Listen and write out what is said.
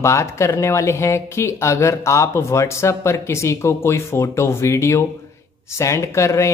बात करने वाले हैं कि अगर आप व्हाट्सएप पर किसी को कोई photo video send कर रहे